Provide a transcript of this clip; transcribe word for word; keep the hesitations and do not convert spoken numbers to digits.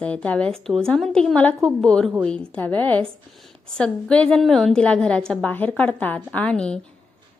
त्यावेळेस तुळजा म्हणते की मला खूप बोर होईल. त्यावेळेस सगळेजण मिळून तिला घराच्या बाहेर काढतात आणि.